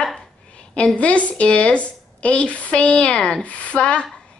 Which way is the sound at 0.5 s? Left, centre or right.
Left.